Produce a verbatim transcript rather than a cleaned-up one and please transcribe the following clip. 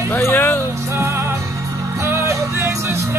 Bij je. Uit deze.